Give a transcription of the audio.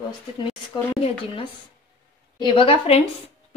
व्यवस्थित मिक्स करून घ्या जिन्नस. हे बघा फ्रेंड्स.